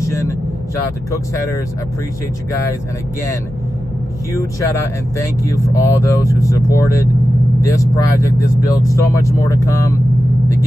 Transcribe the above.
Shout out to Cook's Headers. I appreciate you guys. And again, huge shout out and thank you for all those who supported this project, this build. So much more to come. The